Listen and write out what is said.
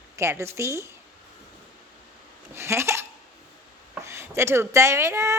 แกะดูสิ จะถูกใจไหมนะ